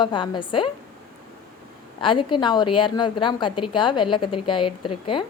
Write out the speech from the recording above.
Famous. அதுக்கு நான் ஒரு 200 கிராம் கத்திரிக்காய், வெள்ளை கத்திரிக்காய் எடுத்திருக்கேன்.